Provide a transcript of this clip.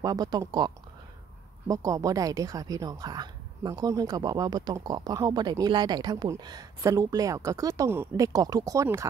ว่าบ่ต้องกรอก บ่กรอกบ่ได้เด้ค่ะพี่น้องค่ะ บางคนเพิ่นก็บอกว่าบ่ต้องกรอก เพราะเฮาบ่ได้มีรายได้ทางพุ้น สรุปแล้วก็คือต้องได้กรอกทุกคนค่ะ